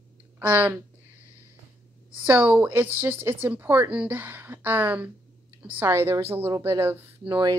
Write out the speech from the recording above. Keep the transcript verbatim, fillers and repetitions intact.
Um, so it's just, it's important. Um, I'm sorry, there was a little bit of noise.